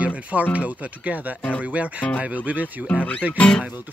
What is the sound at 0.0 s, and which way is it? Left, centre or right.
Speech, right.